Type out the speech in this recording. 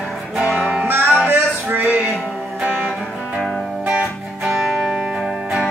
One of my best friends.